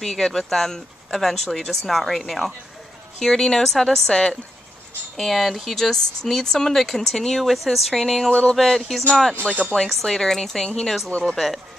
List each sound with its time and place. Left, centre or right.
0.0 s speech: centre
8.3 s speech: centre
8.5 s speech: centre
9.3 s speech: left
9.8 s speech: centre
11.1 s speech: left
11.3 s speech: centre